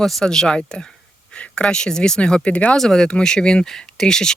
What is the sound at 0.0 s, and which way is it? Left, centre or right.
Speech, centre.